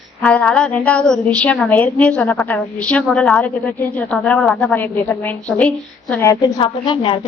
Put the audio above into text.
அதனால ரெண்டாவது ஒரு விஷயம், நம்ம ஏற்கனவே சொல்லப்பட்ட ஒரு விஷயம், உடல் ஆரோக்கியத்தை சின்ன சின்ன தொந்தரவுகள் வந்து மறையக்கூடிய தன்மைன்னு சொல்லி. ஸோ நேரத்துக்கு சாப்பிடுங்க, நேரத்துக்கு.